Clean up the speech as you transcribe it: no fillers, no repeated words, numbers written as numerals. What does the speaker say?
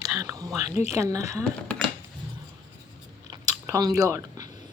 ทานของหวานด้วยกันนะคะ ทองหยอด